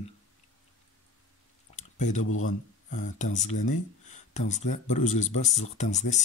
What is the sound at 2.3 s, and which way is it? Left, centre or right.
Speech, left.